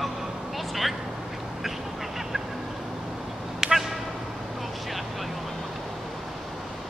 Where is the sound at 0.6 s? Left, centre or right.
Centre.